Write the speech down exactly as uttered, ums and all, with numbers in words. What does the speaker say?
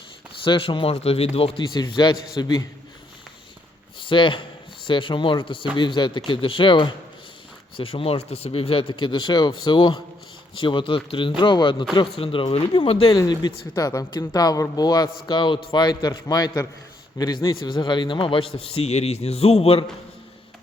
Все, що можете від двох тисяч взяти собі. Все, все, що можете собі взяти таке дешеве. Все, що можете собі взяти таке дешеве в село. Чи одноциліндрове, одно-трьохциліндрове. Любі моделі, любі цвета, там Кентавр, Булат, Скаут, Файтер, Шмайтер. Різниці взагалі нема. Бачите, всі є різні. Зубр.